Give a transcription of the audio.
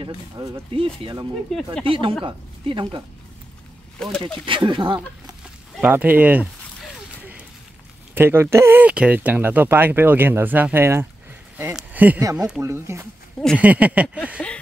Tí phía là một tí đông cỡ, tí đông cỡ. Ôi trời chị. Ba phê phê có té cái chẳng là tôi ba cái phê ok là sao phê nè. Nè món của lứ kia.